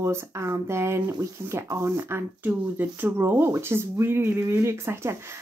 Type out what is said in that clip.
And then we can get on and do the draw, which is really, really, really exciting.